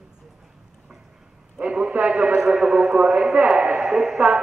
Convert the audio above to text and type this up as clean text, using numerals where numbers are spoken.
E il punteggio per questo concorrente è 60.